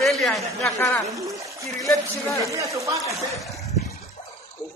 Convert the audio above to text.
Τέλεια είναι, μια χαρά. Κυριλέ ψηλά.